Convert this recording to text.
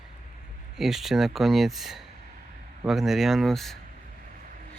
Jeszcze na koniec Wagnerianus.